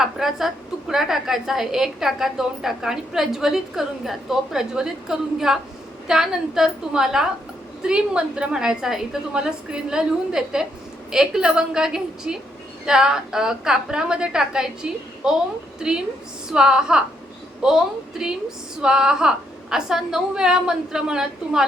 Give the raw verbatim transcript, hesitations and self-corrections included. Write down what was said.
कापराचा तुकडा टाकायचा आहे. एक टाका, दोन टाका आणि प्रज्वलित करून घ्या. तो प्रज्वलित करून घ्या. त्यानंतर तुम्हाला त्रिम मंत्र म्हणायचा आहे. इथं तुम्हाला स्क्रीनला लिहून देते. एक लवंगा घ्यायची, त्या कापरामध्ये टाकायची. ओम त्रीम स्वाहा, ओम त्रीम स्वाहा असा नऊ वेळा मंत्र म्हणत तुम्हाला.